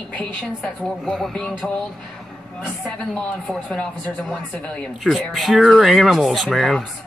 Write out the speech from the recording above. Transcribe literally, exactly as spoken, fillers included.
Patients, that's what we're being told. Seven law enforcement officers and one civilian. Just pure animals, man.